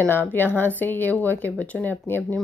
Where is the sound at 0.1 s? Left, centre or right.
Left.